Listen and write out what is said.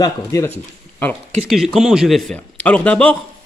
D'accord, ديرها تما. Alors, comment je vais faire? Alors d'abord,